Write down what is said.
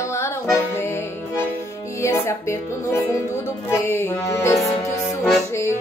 Ela não vem. E esse aperto no fundo do peito, desse que o sujeito.